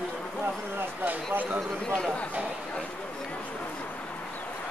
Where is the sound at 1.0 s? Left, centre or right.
Right.